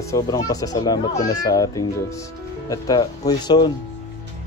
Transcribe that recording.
Sobrang pasasalamat ko na sa ating Diyos. At Kuya Son,